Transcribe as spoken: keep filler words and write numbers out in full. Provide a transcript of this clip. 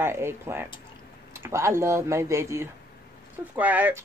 Eggplant. But I love my veggies. Subscribe.